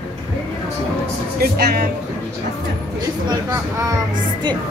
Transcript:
It's like a stick.